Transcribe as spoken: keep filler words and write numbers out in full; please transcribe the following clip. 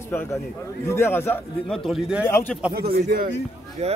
J'espère gagner. Leader aza, notre leader. Notre leader.